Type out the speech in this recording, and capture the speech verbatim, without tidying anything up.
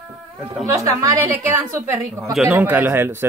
Los tamales le quedan súper ricos. Yo nunca los he, se